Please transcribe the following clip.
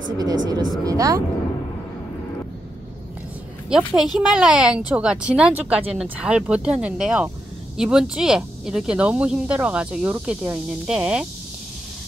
모습이 돼서 이렇습니다. 옆에 히말라야 양초가 지난주까지는 잘 버텼는데요. 이번 주에 이렇게 너무 힘들어가지고 이렇게 되어 있는데,